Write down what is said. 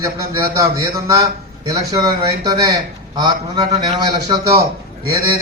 చెప్పడం జరుగుతా ఉంది. ఏదున్నా ఎలక్షన్ వెంటనే ఆ ఉన్నటువంటి 80 లక్షలతో ఏదైతే.